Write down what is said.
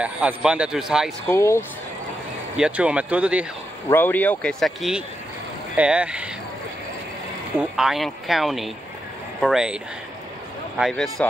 As bandas dos high schools. E a turma, tudo de rodeo, que esse aqui é o Iron County Parade. Aí vê só.